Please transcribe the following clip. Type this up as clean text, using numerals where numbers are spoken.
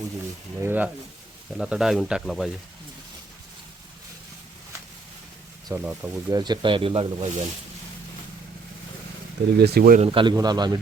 उजवी. मग त्याला आता डावीन टाकला पाहिजे. चला, आता उद्याच्या तयारी लागलं पाहिजे. आणि तरी बेसी वैरण काल घेऊन आलो आम्ही.